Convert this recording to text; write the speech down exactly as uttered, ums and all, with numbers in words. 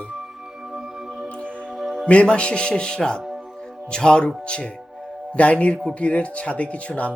মে মাসের শেষ রাত, ঝড় উঠছে। ডাইনির কুটিরের ছাদে কিছু নাম।